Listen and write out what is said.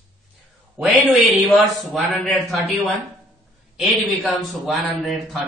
When we reverse 131, it becomes 130.